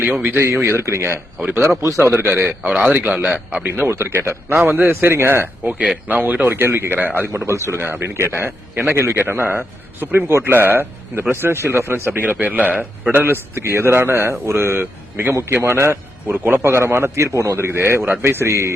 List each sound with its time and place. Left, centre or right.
0.0 s speech: right
0.3 s a man's voice: right
2.6 s a man's voice: centre
2.9 s a man's voice: right
5.7 s speech: centre
7.5 s speech: right
7.8 s a man's voice: right
13.1 s a man's voice: right